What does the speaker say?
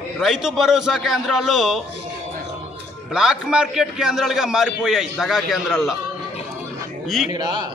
రైతు భరోసా కేంద్రాలు black market కేంద్రాలుగా మారిపోయాయి, దగా కేంద్రాల్లో. ఈ